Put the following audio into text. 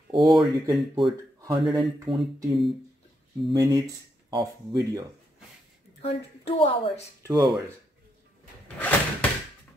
Or you can put 120 minutes of video. 2 hours. 2 hours.